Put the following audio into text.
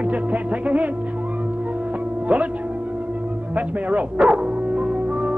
Just can't take a hint. Bullet, fetch me a rope.